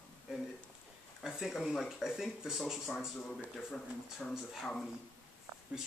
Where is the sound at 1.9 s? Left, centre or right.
Centre.